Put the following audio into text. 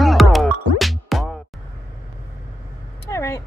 All right.